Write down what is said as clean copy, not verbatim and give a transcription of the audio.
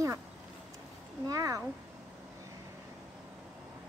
Now.